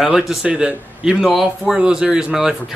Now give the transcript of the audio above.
I'd like to say that even though all four of those areas of my life were